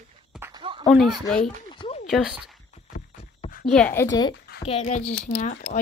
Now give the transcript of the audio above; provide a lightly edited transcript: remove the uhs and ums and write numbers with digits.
Honestly, just, yeah, edit, get an editing app.